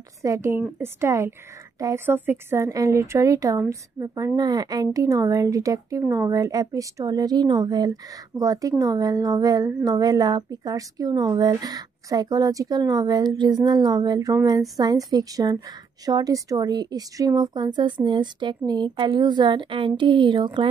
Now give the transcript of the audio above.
Setting, style. Types of fiction and literary terms में पढ़ना है anti novel, detective novel, epistolary novel, gothic novel, novel, novella, picaresque novel, psychological novel, regional novel, romance, science fiction, short story, stream of consciousness, technique, allusion, anti hero.